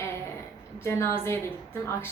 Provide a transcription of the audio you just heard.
Cenazeye de gittim.